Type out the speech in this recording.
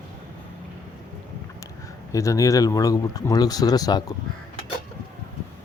ಇದು ನೀರಲ್ಲಿ ಮುಳುಗಿಸಿದ್ರೆ ಸಾಕು.